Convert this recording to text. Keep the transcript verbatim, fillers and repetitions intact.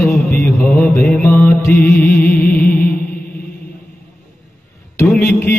সবই হবে মাটি। তুমি কি?